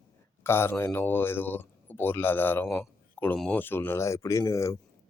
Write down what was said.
காரணம் என்னவோ எதுவோ, பொருளாதாரம், குடும்பம், சூழ்நிலை இப்படின்னு.